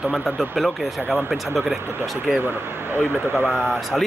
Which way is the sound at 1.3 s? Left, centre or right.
Centre.